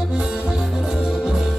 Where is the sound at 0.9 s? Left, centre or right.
Centre.